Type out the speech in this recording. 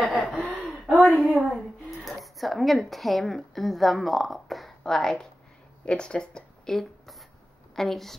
What are you doing? So I'm gonna tame the mop. Like, I need to